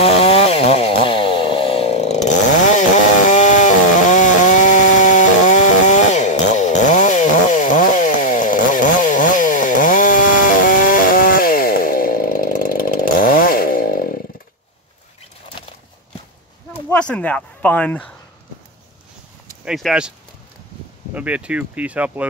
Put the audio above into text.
Wasn't that fun? Thanks, guys. It'll be a two-piece upload.